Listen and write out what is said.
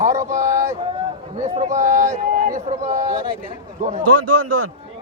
10 रुपये, 20 रुपये, 30 रुपये, दोन. दोन दोन दोन.